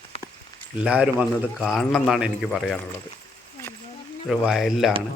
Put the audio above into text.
എല്ലാവരും വന്നത് കാണണം എന്നാണ് എനിക്ക് പറയാനുള്ളത്. ഒരു വയലിലാണ്.